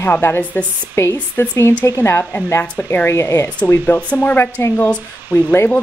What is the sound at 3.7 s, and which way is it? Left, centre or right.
Speech, left.